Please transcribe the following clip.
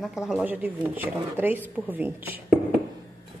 Naquela loja de 20, eram 3 por 20.